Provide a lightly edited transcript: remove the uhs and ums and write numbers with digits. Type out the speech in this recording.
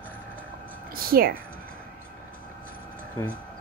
Here. Okay.